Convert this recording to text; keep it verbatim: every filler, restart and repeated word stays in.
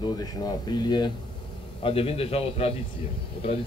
douăzeci și nouă aprilie a devenit deja o tradiție, o tradiție.